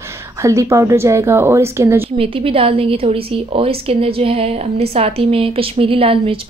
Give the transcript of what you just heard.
हल्दी पाउडर जाएगा और इसके अंदर मेथी भी डाल देंगे थोड़ी सी। और इसके अंदर जो है हमने साथ ही में कश्मीरी लाल मिर्च।